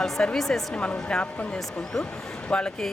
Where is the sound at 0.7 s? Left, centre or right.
Centre.